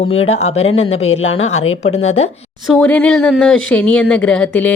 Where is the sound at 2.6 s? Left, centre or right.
Centre.